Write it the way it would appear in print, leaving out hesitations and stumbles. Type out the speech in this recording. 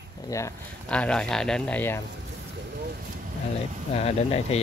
Dạ. Rồi đến đây đến đây thì.